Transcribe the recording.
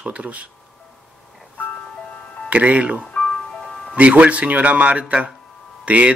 Nosotros. Créelo. Dijo el Señor a Marta, te he